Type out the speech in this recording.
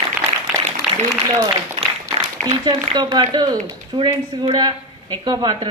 దీంట్లో టీచర్స్తో పాటు స్టూడెంట్స్ కూడా ఎక్కువ పాత్ర.